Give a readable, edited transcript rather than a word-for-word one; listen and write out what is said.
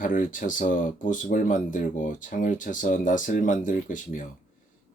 칼을 쳐서 보습을 만들고 창을 쳐서 낫을 만들 것이며.